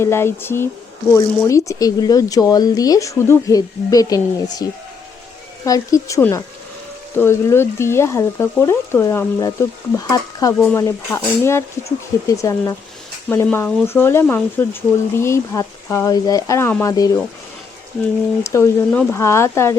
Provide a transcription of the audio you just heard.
এলাইচি, গোলমরিচ এগুলো জল দিয়ে শুধু বেটে নিয়েছি, আর কিচ্ছু না। তো এগুলো দিয়ে হালকা করে, তো আমরা তো ভাত খাবো, মানে উনি আর কিছু খেতে চান না, মানে মাংস হলে মাংসর ঝোল দিয়েই ভাত খাওয়া হয়ে যায়, আর আমাদেরও। তো ওই জন্য ভাত আর।